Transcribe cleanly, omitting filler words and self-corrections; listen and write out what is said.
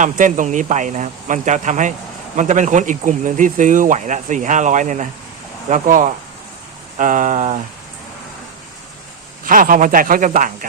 ามเส้นตรงนี้ไปนะครับ มันจะทำให้มันจะเป็นคนอีกกลุ่มหนึ่งที่ซื้อไหวละ400-500เนี่ยนะ แล้วก็ ค่าความพอใจเขาจะต่างกัน